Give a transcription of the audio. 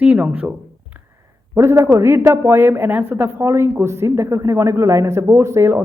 3 অংশ। বলেছে দেখো, read the poem and answer the following question. দেখো এখানে অনেকগুলো লাইন আছে। Boats sail on.